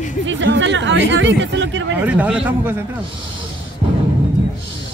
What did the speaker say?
Sí, solo, ahorita solo quiero ver. Ahorita, ahora estamos concentrados.